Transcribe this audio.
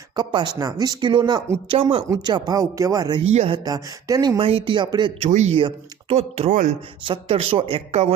કપાસના 20 કિલોના ઊંચામાં ઊંચા ભાવ કેવા રહ્યા હતા તેની માહિતી આપણે જોઈએ તો ધ્રોલ 1751.